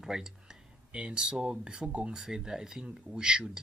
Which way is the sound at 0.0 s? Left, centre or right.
Centre.